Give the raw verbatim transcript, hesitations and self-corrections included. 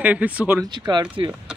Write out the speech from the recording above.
Evet, sonra çıkartıyor.